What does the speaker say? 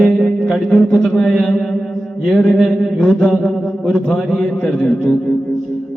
കടിഞ്ഞൂൽ പുത്രനായ ഏറിന് യൂദ ഒരു ഭാര്യയെ തെരഞ്ഞെടുത്തു.